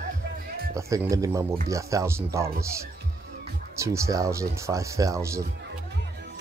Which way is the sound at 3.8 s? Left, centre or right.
Centre.